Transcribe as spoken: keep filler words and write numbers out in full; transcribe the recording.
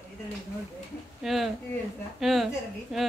ಇದರಲ್ಲಿ ನೋಡಿದೆ. ಹಾಂ. ಟಿವಿಯಲ್ಲಿ ಸಹ. ಹಾಂ. ಪಿಕ್ಚರಲ್ಲಿ. ಹಾಂ.